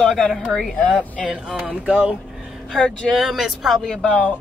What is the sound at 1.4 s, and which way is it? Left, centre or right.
Speech, centre.